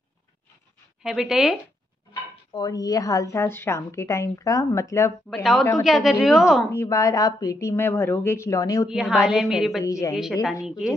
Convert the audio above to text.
है बेटे? और ये हाल था शाम के टाइम का। मतलब कहने का मतलब बताओ तो क्या कर रहे ये है कि हो? जितनी बार आप पेटी में भरोगे खिलौने उतनी बार ये ये हाल है मेरे फैलते ही बच्चे के जाएंगे। कुछ। शैतानी के।